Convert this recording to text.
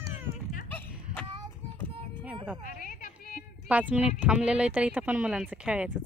हे बघा, 5 मिनिट थांबलेलं आहे तर इथं पण मुलांचं खेळायचं.